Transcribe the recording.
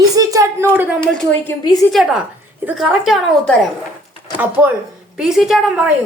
PC ചേട്ടനോട് നമ്മൾ ചോദിക്കും, PC ചേട്ടാ ഇത് കറക്റ്റ് ആണോ ഉത്തരം? അപ്പോൾ PC ചേട്ടൻ പറയും.